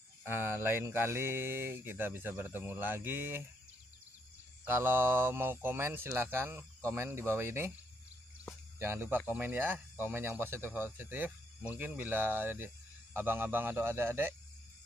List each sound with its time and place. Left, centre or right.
0.2 s speech: right
4.6 s speech: right
8.7 s speech: right